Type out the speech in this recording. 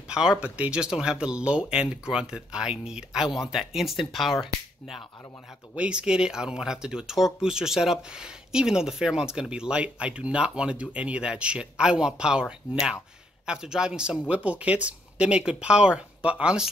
Power, but they just don't have the low end grunt that I need. I want that instant power now. I don't want to have to wastegate it. I don't want to have to do a torque booster setup. Even though the Fairmont's going to be light, I do not want to do any of that shit. I want power now. After driving some Whipple kits, they make good power, but honestly,